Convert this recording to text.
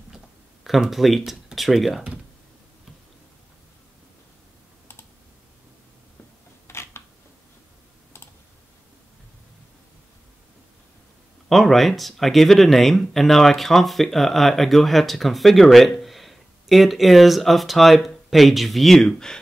Complete trigger. All right, I gave it a name, and now I go ahead to configure it. It is of type PageView.